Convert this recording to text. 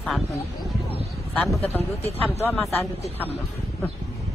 ศาลเพิ่น ศาลเพิ่นก็ต้องยุติธรรมตัว มาศาลยุติธรรมเนาะ